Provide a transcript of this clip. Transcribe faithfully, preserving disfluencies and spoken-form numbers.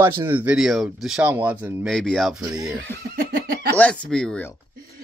Watching this video, Deshaun Watson may be out for the year. Let's be real.